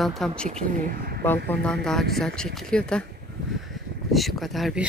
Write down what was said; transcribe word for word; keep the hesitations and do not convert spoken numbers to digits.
Tam çekilmiyor. Balkondan daha güzel çekiliyor da şu kadar bir.